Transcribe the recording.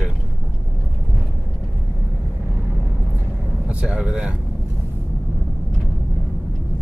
That's it over there.